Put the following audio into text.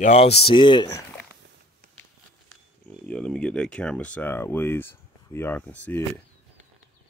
Y'all see it? Yeah, let me get that camera sideways so y'all can see it.